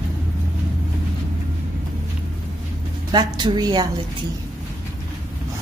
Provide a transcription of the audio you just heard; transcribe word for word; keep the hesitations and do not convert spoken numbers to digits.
Back to reality.